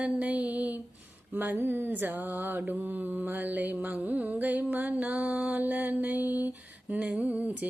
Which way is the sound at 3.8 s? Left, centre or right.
Right.